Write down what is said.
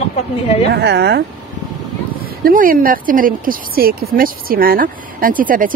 نقطة النهاية. المهم أختي مريم، كيف ما شفتي معنا انت تابعتي.